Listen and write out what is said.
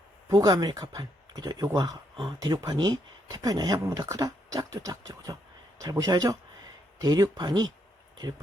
북아메리카판, 그죠? 요거 대륙판이 태평양 해양판보다 크다? 작죠, 작죠, 그죠? 잘 보셔야죠. 대륙판이.